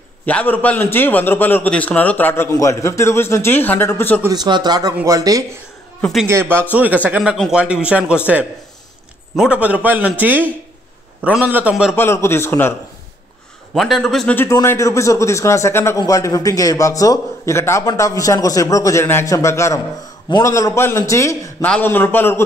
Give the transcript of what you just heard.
50 రూపాయల నుంచి 100 రూపాయల వరకు తీసుకున్నారు థర్డ్ రకం క్వాలిటీ. 50 రూపీస్ నుంచి 100 రూపీస్ వరకు తీసుకున్నారు థర్డ్ రకం quality 15 KG box. ఇక సెకండ్ రకం క్వాలిటీ విషయానికి వస్తే 110 రూపాయల నుంచి 290 రూపాయల వరకు తీసుకున్నారు. 110 రూపీస్ నుంచి 290 రూపీస్ వరకు తీసుకున్నారు సెకండ్ రకం quality 15 KG box. ఇక top and top విషయానికి వస్తే ఇప్పటివరకు జరిగిన యాక్షన్ ప్రకారం 300 రూపాయల నుంచి 400 రూపాయల వరకు.